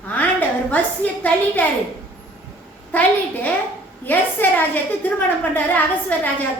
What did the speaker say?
ஆண்டவர் வசியை தள்ளிட்டாரு. தள்ளிட்டு எஸ்தர் ராஜாக்கு திருமணம் பண்றாரு அகஸ்வர் ராஜாவுக்கு.